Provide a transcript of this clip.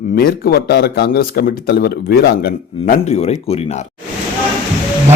மேற்கு வட்டார காங்கிரஸ் கமிட்டி தலைவர் வீராங்கன் நன்றியுரை கூறினார்.